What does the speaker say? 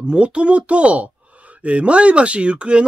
もともと、前橋育英の